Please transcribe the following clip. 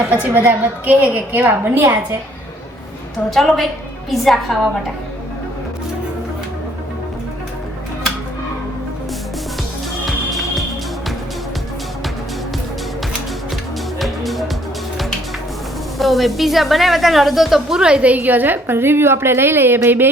પછી બધા કહે કે કેવા બન્યા છે. તો ચલો ભાઈ, પીઝા ખાવા માટે. તો ભાઈ, પીઝા બનાવ્યા હતા ને અડધો તો પૂરો થઈ ગયો છે, પણ રિવ્યુ આપણે લઈ લઈએ ભાઈ બે.